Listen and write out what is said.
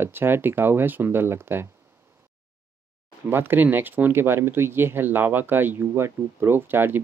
अच्छा है, टिकाऊ है, सुंदर लगता है। बात करें नेक्स्ट फ़ोन के बारे में तो ये है लावा का युवा 2 प्रो, 4 GB।